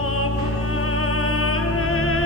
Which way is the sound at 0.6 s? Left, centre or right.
Left.